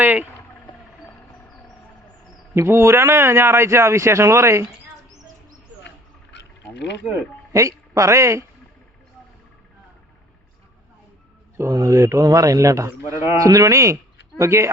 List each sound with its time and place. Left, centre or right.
0.0 s speech: right
2.6 s a man's voice: right
7.5 s speech: right
11.5 s a man's voice: right